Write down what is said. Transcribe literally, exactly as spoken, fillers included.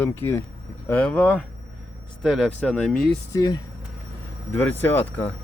Замки Ева. Стеля вся на місці. Дверцятка.